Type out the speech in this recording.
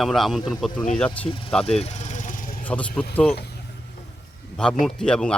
আমরা আমন্ত্রণপত্র নিয়ে যাচ্ছি, তাদের স্বতঃস্ফূর্ত ভাবমূর্তি এবং।